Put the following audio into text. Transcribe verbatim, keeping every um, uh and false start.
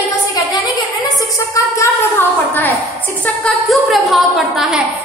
तरीकों से कहते हैं ना, कहते हैं ना शिक्षक का क्या प्रभाव पड़ता है, शिक्षक का क्यों प्रभाव पड़ता है।